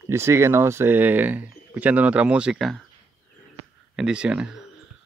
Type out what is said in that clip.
Y síguenos escuchando nuestra música. Bendiciones.